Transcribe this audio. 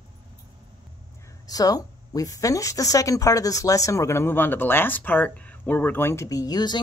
So we've finished the second part of this lesson. We're going to move on to the last part where we're going to be using